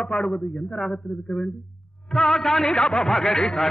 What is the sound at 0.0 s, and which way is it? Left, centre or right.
A man's voice, centre.